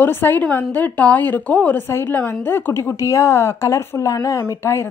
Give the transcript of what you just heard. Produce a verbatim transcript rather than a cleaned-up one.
ஒரு சைடு வந்து டாய் இருக்கும், ஒரு சைடில் வந்து குட்டி குட்டியாக கலர்ஃபுல்லான மிட்டாய்.